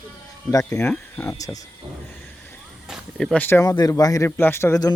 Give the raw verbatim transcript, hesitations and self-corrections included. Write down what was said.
ডাকতে, হ্যাঁ, আচ্ছা আচ্ছা। এই পাশটা আমাদের বাহিরে প্লাস্টারের জন্য।